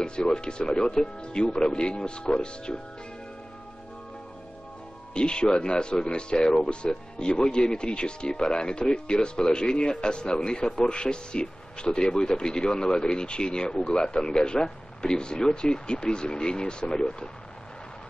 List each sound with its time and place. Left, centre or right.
0.0 s speech: centre
5.1 s speech: centre